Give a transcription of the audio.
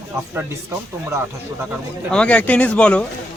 After discount তোমরা 2800 টাকার মধ্যে। আমাকে একটা জিনিস বলো।